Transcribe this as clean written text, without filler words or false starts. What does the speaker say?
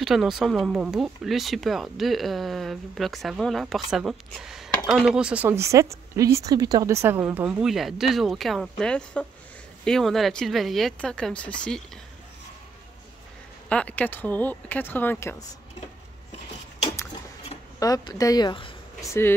Tout un ensemble en bambou, le support de bloc savon là, pour savon, 1,77 €. Le distributeur de savon en bambou, il est à 2,49 €. Et on a la petite balayette comme ceci à 4,95 €. Hop, d'ailleurs,